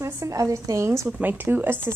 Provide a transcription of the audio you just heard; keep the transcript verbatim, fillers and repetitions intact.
And other things with my two assistants.